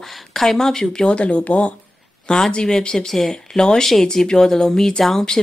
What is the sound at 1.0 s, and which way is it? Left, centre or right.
Speech, left.